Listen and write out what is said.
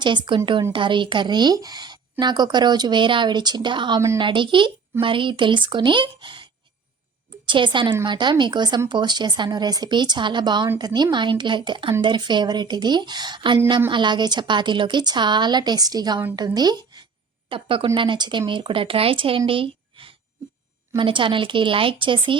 చేసుకుంటూ ఉంటారు ఈ కర్రీ. నాకు ఒకరోజు వేరే ఆవిడ ఇచ్చింటే ఆమెను అడిగి మరీ తెలుసుకొని చేశానన్నమాట. మీకోసం పోస్ట్ చేశాను రెసిపీ. చాలా బాగుంటుంది. మా ఇంట్లో అయితే అందరి ఫేవరెట్ ఇది. అన్నం అలాగే చపాతీలోకి చాలా టేస్టీగా ఉంటుంది. తప్పకుండా నచ్చితే మీరు కూడా ట్రై చేయండి. మన ఛానల్కి లైక్ చేసి.